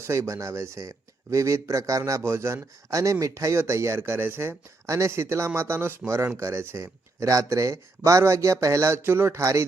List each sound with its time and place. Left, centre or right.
0.0 s speech: right